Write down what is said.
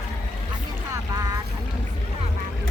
อันนี้5 บาท อันนี้15 บาท